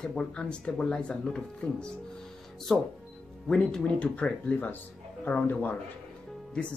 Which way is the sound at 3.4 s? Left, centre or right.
Centre.